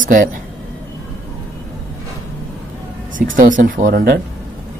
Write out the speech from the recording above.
Square 6400.